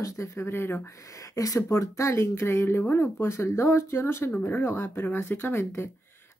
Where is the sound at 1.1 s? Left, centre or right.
Left.